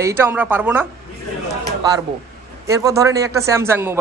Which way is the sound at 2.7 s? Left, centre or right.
Centre.